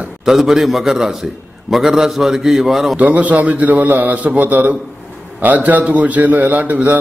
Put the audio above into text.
తదుపరి మకర రాశి. మకర రాశి వారికి ఈ వారం దొంగ స్వామీజీల వల్ల నష్టపోతారు. ఆధ్యాత్మిక విషయంలో ఎలాంటి విధానం